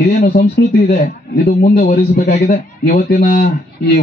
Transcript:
ಇದೇನು ಸಂಸ್ಕೃತಿ ಇದೆ, ಇದು ಮುಂದೆ ವರಿಸಬೇಕಾಗಿದೆ. ಇವತ್ತಿನ ಈ.